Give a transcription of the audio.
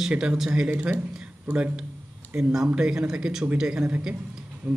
সেটা হচ্ছে হাইলাইট হয়, প্রোডাক্ট এর নামটা এখানে থাকে, ছবিটা এখানে থাকে এবং